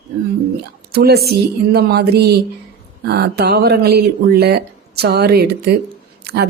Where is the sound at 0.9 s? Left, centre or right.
Right.